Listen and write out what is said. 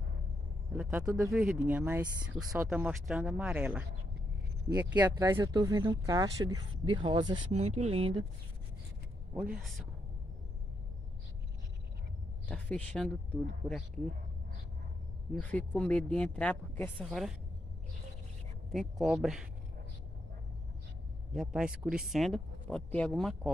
Ela tá toda verdinha, mas o sol tá mostrando amarela. E aqui atrás eu tô vendo um cacho de rosas muito lindo. Olha só. Tá fechando tudo por aqui. E eu fico com medo de entrar porque essa hora tem cobra. Já tá escurecendo, pode ter alguma cobra.